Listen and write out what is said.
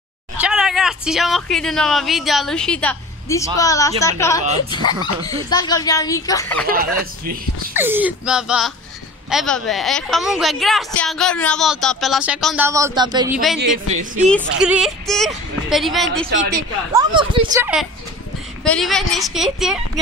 Ciao ragazzi, siamo qui in un nuovo video all'uscita di scuola. Sta con mio amico. Vabbè. E vabbè, e comunque grazie ancora una volta per la seconda volta per i 20 iscritti. Per i 20 iscritti. La c'è! Per i 20 iscritti.